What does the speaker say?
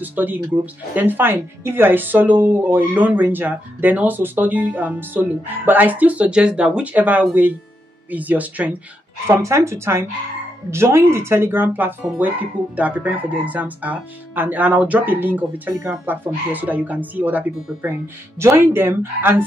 To study in groups, then fine. If you are a solo or a lone ranger, then also study solo. But I still suggest that whichever way is your strength, from time to time, join the Telegram platform where people that are preparing for the exams are, and I'll drop a link of the Telegram platform here so that you can see other people preparing. Join them and